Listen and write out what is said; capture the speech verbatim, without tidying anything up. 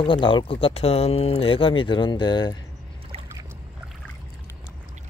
뭔가 나올 것 같은 예감이 드는데.